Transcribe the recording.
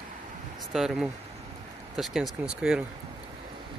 Старому ташкентскому скверу.